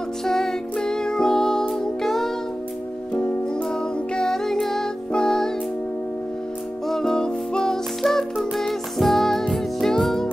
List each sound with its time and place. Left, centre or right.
0.2 s music: centre
4.1 s music: centre
6.9 s music: centre
8.0 s music: centre